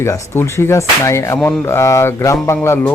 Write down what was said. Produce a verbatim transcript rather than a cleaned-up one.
গাছ, তুলসী গাছ নাই এমন গ্রাম বাংলার লোক।